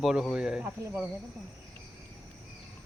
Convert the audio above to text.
বড় হয়ে যায়। পাথলে বড় হয়ে যাবে।